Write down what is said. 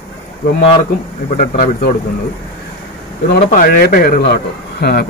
ഇവന്മാർക്കും ഇപ്പൊ ടെട്രാബിറ്റ്സ് കൊടുക്കുന്നത്. ഇത് നമ്മുടെ പഴയ പെയറുകളാട്ടോ.